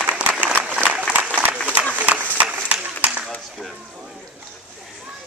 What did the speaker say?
That's good.